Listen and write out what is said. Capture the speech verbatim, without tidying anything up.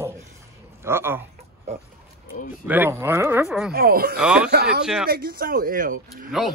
Uh-oh. Uh, oh, Let it. Oh, oh shit, champ. Making so ill. No.